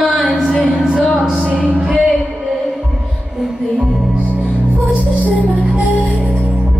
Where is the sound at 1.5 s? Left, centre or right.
Right.